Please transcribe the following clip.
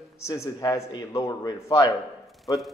since it has a lower rate of fire. But